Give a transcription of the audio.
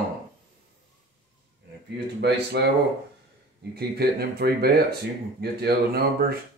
And if you're at the base level, you keep hitting them three bets, you can get the other numbers.